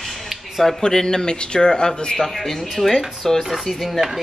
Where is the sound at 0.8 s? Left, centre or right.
Left.